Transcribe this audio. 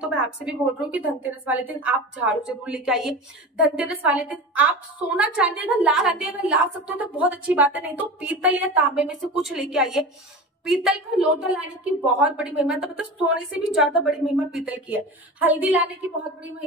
तो मैं आपसे भी बोल रही हूँ कि धनतेरस वाले दिन आप झाड़ू जरूर लेके आइए। धनतेरस वाले दिन आप सोना चांदी अगर ला सकते हो तो बहुत अच्छी बात है, नहीं तो पीतल या तांबे में से कुछ लेके आइए। पीतल का लोटा लाने की बहुत बड़ी महिमा, तो मतलब सोने से भी ज्यादा बड़ी महिमा पीतल की है। हल्दी लाने की बहुत बड़ी महिमा।